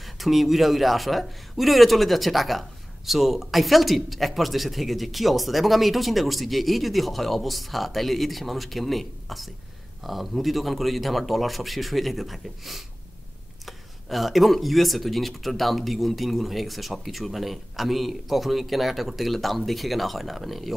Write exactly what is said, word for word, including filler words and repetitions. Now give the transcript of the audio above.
তুমি উইরা উইরা আসো, হ্যাঁ, উইরা উইরা চলে যাচ্ছে টাকা। So I felt ইট এক পাশ দেশে থেকে যে কী অবস্থা। এবং আমি এটাও চিন্তা করছি যে এই যদি হয় অবস্থা, তাহলে এই দেশে মানুষ কেমনে আছে? মুদি দোকান করে যদি আমার ডলার সব শেষ হয়ে যেতে থাকে। এবং ইউএসএ তো জিনিসপত্রের দাম দ্বিগুণ তিনগুণ হয়ে গেছে সব কিছু। মানে আমি কখনোই কেনাকাটা করতে গেলে দাম দেখে কেনা হয় না, মানে এই।